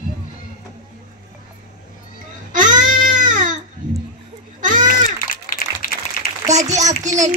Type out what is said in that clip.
बाजी, आपकी लड़की।